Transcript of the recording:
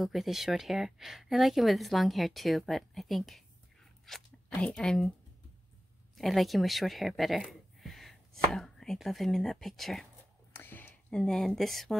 With his short hair. I like him with his long hair too, but I think I like him with short hair better. So I love him in that picture. And then this one.